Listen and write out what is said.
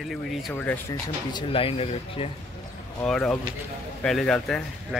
We reach our destination. पीछे line लग रखी है और अब पहले जाते हैं।